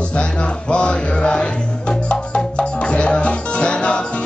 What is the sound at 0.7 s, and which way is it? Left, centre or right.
Music, left.